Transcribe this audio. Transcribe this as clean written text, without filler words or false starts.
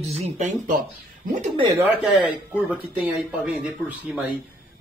Desempenho top. Muito melhor que a curva que tem aí para vender por cima aí.